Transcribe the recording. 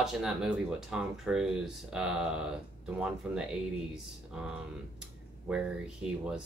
Watching that movie with Tom Cruise, the one from the 80s, where he was